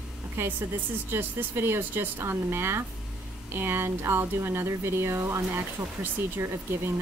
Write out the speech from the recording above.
Okay, so this video is just on the math, and I'll do another video on the actual procedure of giving the